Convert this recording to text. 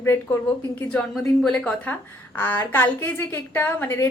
Celebrate করবো, পিঙ্কির জন্মদিন বলে কথা। আর কালকে যে কেকটা মানে রেড